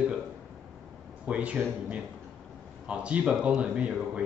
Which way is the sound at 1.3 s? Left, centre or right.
Centre.